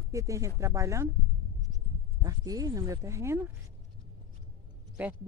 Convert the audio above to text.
Porque tem gente trabalhando aqui no meu terreno, perto.